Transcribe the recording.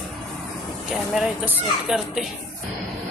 Camera इथं set करते.